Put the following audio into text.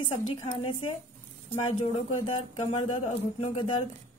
सब्जी खाने से हमारे जोड़ों के दर्द, कमर दर्द और घुटनों के दर्द।